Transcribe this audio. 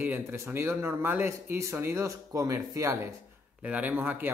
Entre sonidos normales y sonidos comerciales. Le daremos aquí a